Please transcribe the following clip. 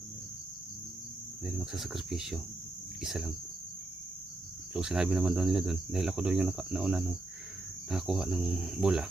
Dahil magsasakripisyo, isa lang. So sinabi naman doon nila doon, dahil ako doon yung nauna nung nakakuha ng bola.